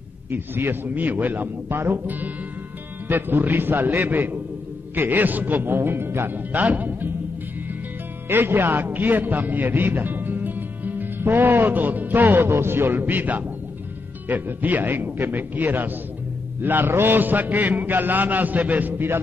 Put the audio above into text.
Y si es mío el amparo de tu risa leve, que es como un cantar, ella aquieta mi herida, todo, todo se olvida. El día en que me quieras, la rosa que engalana se vestirá.